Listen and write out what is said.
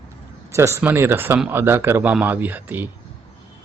ચશ્મની રસમ અદા કરવામાં આવી હતી.